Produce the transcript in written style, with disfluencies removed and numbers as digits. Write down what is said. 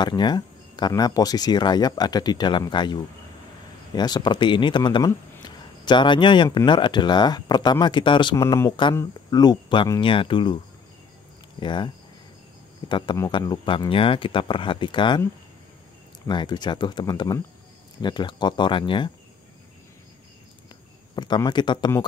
Akarnya, karena posisi rayap ada di dalam kayu. Ya, seperti ini teman-teman. Caranya yang benar adalah pertama kita harus menemukan lubangnya dulu. Ya. Kita temukan lubangnya, kita perhatikan. Nah, itu jatuh teman-teman. Ini adalah kotorannya. Pertama kita temukan